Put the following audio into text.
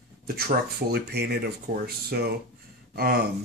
The truck fully painted, of course. So,